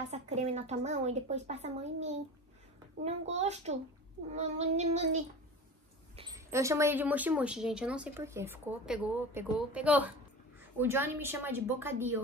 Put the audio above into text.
Passa creme na tua mão e depois passa a mão em mim. Não gosto. Eu chamo ele de Mushi Mushi, gente. Eu não sei porquê. Ficou, pegou, pegou, pegou. O Johnny me chama de Bocadillo.